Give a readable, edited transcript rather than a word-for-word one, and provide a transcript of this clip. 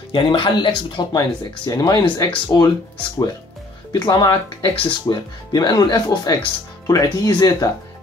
يعني محل ال x بتحط minus x، يعني minus x all square، بيطلع معك x square. بما انه ال f of x طلعت هي ذاتها.